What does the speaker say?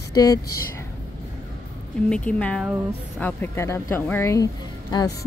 Stitch, Mickey Mouse. I'll pick that up, don't worry.